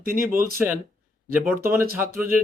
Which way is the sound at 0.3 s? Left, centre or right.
Right.